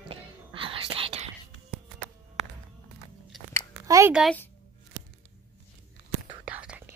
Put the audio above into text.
Hours later. Hi guys. 2000.